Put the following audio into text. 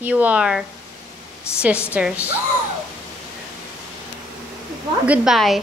You are sisters. What? Goodbye.